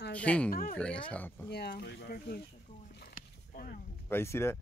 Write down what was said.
King grasshopper. Yeah, they're huge. You see that?